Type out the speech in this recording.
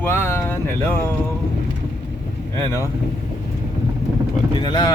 One, hello. Ayan o. Konti na lang.